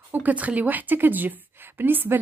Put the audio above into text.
وكتخليوها حتى كتجف. بالنسبة.